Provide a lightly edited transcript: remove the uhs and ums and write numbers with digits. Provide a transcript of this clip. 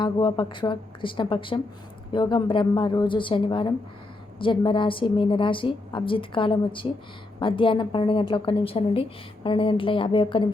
ఆగువ పక్ష కృష్ణపక్షం, యోగం బ్రహ్మ, రోజు శనివారం, జన్మరాశి మీనరాశి. అభిజిత్ కాలం వచ్చి మధ్యాహ్నం 12:01 నుండి 12:51.